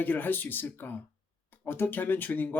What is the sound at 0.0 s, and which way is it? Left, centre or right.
Speech, left.